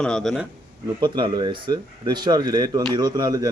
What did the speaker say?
நாதன், 34 வயசு. Discharge date வந்து 24.